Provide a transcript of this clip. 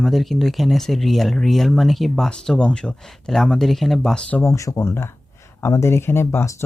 আমাদের কিন্তু এখানে আছে রিয়েল, রিয়েল মানে কি বাস্তব অংশ। তাহলে আমাদের এখানে বাস্তব অংশ কোনটা? আমাদের এখানে বাস্তব।